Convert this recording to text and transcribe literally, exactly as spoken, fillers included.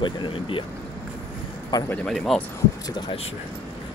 块钱人民币啊，八十块钱买顶帽子，我觉得还是。